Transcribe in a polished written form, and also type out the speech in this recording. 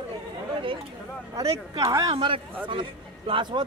अरे कहाँ है हमारा प्लास?